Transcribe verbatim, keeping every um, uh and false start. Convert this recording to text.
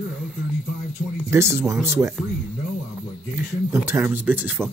This is why I'm sweating. Them Tyrese bitches fuck.